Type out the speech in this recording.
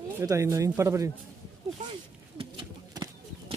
यता हिँड्नु, हिँड फटाफट हिँड।